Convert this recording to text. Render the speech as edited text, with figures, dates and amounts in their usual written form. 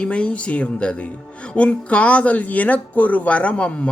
சேர்ந்தது. உன் காதல் எனக்கொரு வரமம்மா.